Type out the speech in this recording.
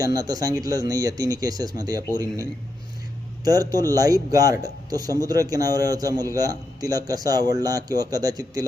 यांना तर सांगितलंच नाही या तिन्ही केसेसमध्ये या पोरींनी. तर तो लाईफ गार्ड, तो समुद्र किनाऱ्यावरचा मुलगा तिला कसा आवडला किंवा कदाचित तिला.